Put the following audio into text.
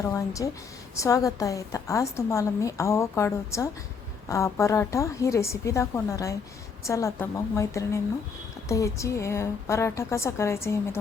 सर्वांचे स्वागत आहे. तर आज तुम्हाला मी आवोकाडोचा पराठा ही रेसिपी दाखवणार आहे. चला तर मग मैत्रिणींनो, आता ह्याची पराठा कसा करायचा हे मी.